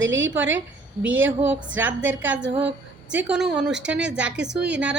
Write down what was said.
দিলেই পরে বিয়ে হোক, শ্রাদ্ধের কাজ হোক, যে কোনো অনুষ্ঠানে যা কিছু এনারা।